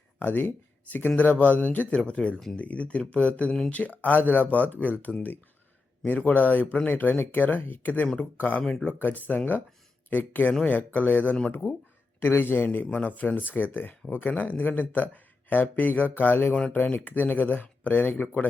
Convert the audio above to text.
అది సికింద్రాబాద్ నుంచి తిరుపతి వెళ్తుంది. ఇది తిరుపతి నుంచి ఆదిలాబాద్ వెళ్తుంది. మీరు కూడా ఎప్పుడైనా ఈ ట్రైన్ ఎక్కారా? ఎక్కితే మటుకు కామెంట్లో ఖచ్చితంగా ఎక్కాను, ఎక్కలేదు అని మటుకు తెలియజేయండి మన ఫ్రెండ్స్కి అయితే, ఓకేనా? ఎందుకంటే ఇంత హ్యాపీగా ఖాళీగా ఉన్న ట్రైన్ ఎక్కితేనే కదా ప్రయాణికులకు కూడా.